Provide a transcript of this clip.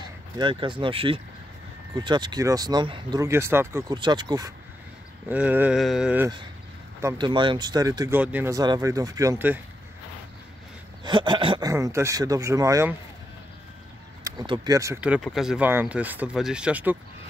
Jajka znosi, kurczaczki rosną. Drugie statko kurczaczków, tamte mają 4 tygodnie, no zaraz wejdą w piąty. Też się dobrze mają. To pierwsze, które pokazywałem, to jest 120 sztuk.